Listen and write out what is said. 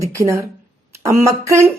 ஒதுக்கினார். அம்மக்களின்